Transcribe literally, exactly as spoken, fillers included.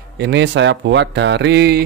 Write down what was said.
Ini saya buat dari